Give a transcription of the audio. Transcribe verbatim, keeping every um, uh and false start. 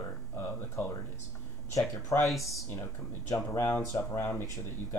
uh, the color it is. Check your price, you know, come, jump around, stop around, make sure that you've got